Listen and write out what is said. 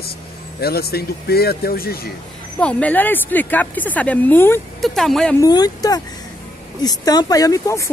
Elas têm do P até o GG. Bom, melhor é explicar, porque você sabe, é muito tamanho, é muita estampa e eu me confundo.